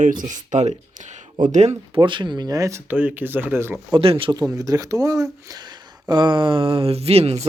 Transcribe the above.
Старі. Один поршень міняється той, який загризло. Один шатун відрихтували. Він